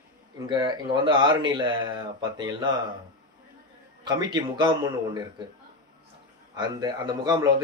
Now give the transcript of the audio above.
இங்கே வந்து ஆரணியில் பார்த்தீங்கன்னா கமிட்டி முகாம்னு ஒன்று இருக்குது. அந்த முகாமில் வந்து.